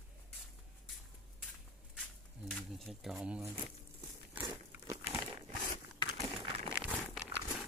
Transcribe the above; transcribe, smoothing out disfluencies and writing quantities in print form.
Mình sẽ trộn lên.